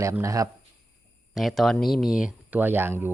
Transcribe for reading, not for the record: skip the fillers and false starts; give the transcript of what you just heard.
แหลมนะครับ ในตอนนี้มีตัวอย่างอยู่